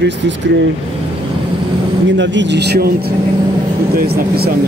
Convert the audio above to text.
Chrystus Król nienawidzi świąt. Tutaj jest napisane.